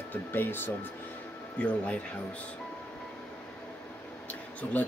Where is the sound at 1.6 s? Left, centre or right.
Centre.